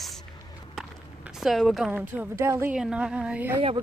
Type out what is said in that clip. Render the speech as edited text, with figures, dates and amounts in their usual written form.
So we're going to the deli and I... Oh yeah, we're